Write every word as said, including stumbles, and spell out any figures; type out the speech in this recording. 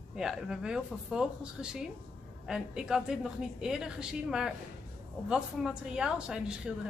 Ja, we hebben heel veel vogels gezien. En ik had dit nog niet eerder gezien, maar op wat voor materiaal zijn de schilderijen?